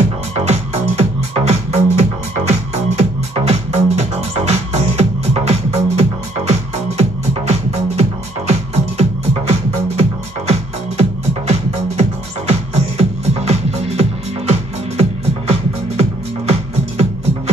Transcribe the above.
(no speech)